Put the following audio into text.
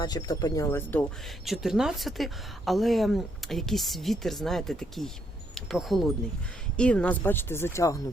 Начебто піднялась до 14, але якийсь вітер, знаєте, такий прохолодний. І в нас, бачите, затягнуто.